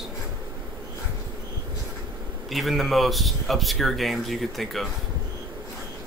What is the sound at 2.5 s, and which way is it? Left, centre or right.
Speech, centre.